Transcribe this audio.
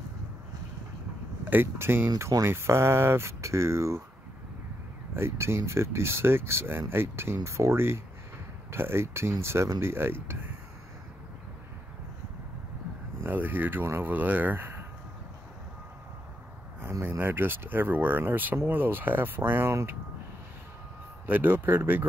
1825 to 1856 and 1840 to 1878. Another huge one over there. I mean, they're just everywhere. And there's some more of those half round. They do appear to be